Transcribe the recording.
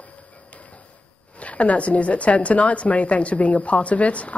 And that's the news at 10 tonight. Many thanks for being a part of it.